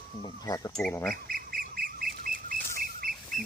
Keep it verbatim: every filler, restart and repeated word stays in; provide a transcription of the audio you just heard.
มันขาดจากตัวหรอไหม